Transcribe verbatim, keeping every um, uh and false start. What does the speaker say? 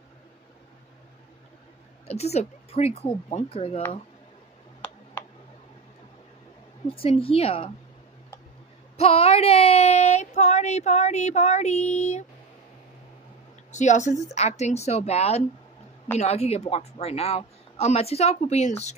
This is a pretty cool bunker, though. What's in here? Party! Party, party, party! So, y'all, since it's acting so bad, you know, I could get blocked right now. Um, my TikTok will be in the description.